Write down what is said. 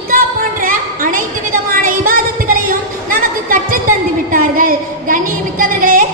போன்ற அனைத்து விதமான இபாதத்துகளையும் நமக்கு கற்றுத் தந்து விட்டார்கள். கண்ணியமிக்கவர்களே,